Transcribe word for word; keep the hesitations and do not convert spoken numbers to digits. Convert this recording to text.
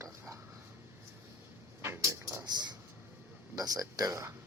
টাকা। এই যে গ্লাস, এটা ষাট টাকা।